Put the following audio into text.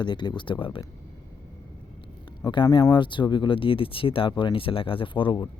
দেখলে বুঝতে পারবেন। ওকে, আমি আমার ছবিগুলো দিয়ে দিচ্ছি। তারপরে নিচে লেখা আছে পরবর্তী।